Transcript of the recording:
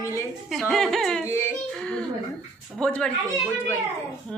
মিলে সব হচ্ছে গিয়ে ভোজবাড়িতে। ভোজবাড়িতে।